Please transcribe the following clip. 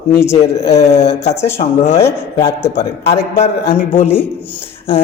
নিজের কাছে সংগ্রহে রাখতে পারেন। আরেকবার আমি বলি।